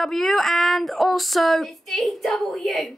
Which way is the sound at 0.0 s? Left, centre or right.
Centre.